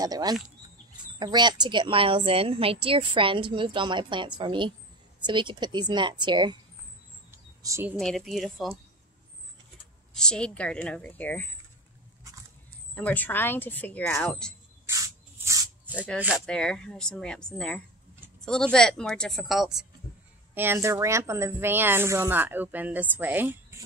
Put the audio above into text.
Other one. A ramp to get miles in. My dear friend moved all my plants for me so we could put these mats here. She made a beautiful shade garden over here. And we're trying to figure out, so it goes up there. There's some ramps in there. It's a little bit more difficult. And the ramp on the van will not open this way.